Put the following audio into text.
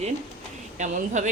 এমনভাবে।